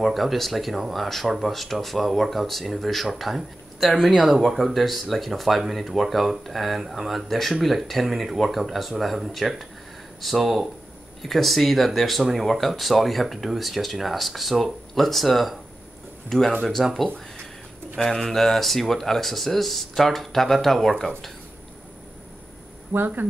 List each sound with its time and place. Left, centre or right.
0.0 s speech: centre
4.4 s speech: centre
16.3 s speech: centre
22.9 s speech: right